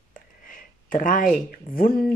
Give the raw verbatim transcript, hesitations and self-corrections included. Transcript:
Drei.